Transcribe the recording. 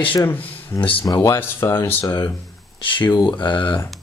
And this is my wife's phone, so she'll